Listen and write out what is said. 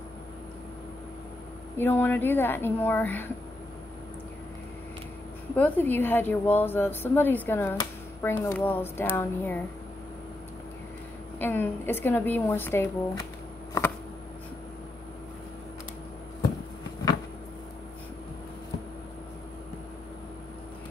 You don't want to do that anymore. Both of you had your walls up. Somebody's going to bring the walls down here. And it's going to be more stable.